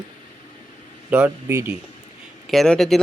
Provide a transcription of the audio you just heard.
.bd। কেন এটা দিলাম?